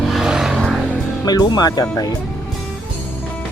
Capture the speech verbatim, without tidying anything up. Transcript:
ไม่รู้มาจากไหน